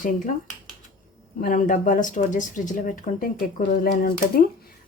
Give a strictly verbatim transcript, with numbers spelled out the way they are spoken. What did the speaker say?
ఇంట్లో మనం డబ్బాలో స్టోర్ చేసి ఫ్రిడ్జ్లో పెట్టుకుంటే ఇంకెక్కువ రోజులైనా ఉంటుంది.